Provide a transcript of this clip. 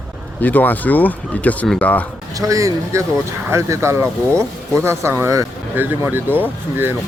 이동할 수 있겠습니다. 처인 휴게소 잘 돼달라고 고사상을 돼지머리도 준비해 놓고.